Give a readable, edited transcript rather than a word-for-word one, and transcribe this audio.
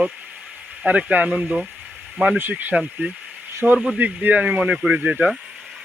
আরেকটা আনন্দ, মানসিক শান্তি, সর্বদিক দিয়ে আমি মনে করি যে এটা।